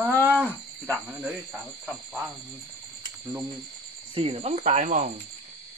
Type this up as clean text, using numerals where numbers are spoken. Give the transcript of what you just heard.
Ndaangc naaiv caux camv baav longx sic naaic mv daaih mangc.